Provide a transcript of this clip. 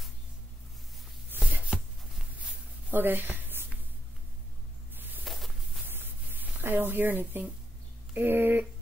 Okay. I don't hear anything.